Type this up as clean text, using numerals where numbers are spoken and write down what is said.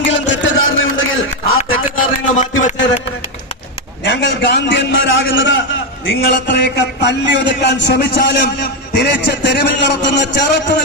തെറ്റിദ്ധാരണയുണ്ടെങ്കിൽ ആ തെറ്റിദ്ധാരണ ഞങ്ങൾ മാറ്റിവെച്ചേരെ. ഞങ്ങൾ ഗാന്ധിയന്മാരാകുന്നത് നിങ്ങൾ എത്രയൊക്കെ തല്ലിയൊതുക്കാൻ ശ്രമിച്ചാലും തിരിച്ച് തെരുവിൽ നടത്തുന്ന ചെറുത്ത്.